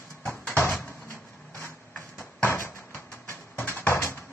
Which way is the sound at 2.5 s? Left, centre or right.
Left.